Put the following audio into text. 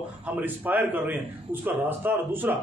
हम रिस्पायर कर रहे हैं उसका रास्ता, और दूसरा।